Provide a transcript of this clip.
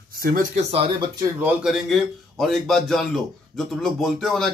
सिमेज के सारे बच्चे इनरोल करेंगे। और एक बात जान लो, जो तुम लोग बोलते हो ना।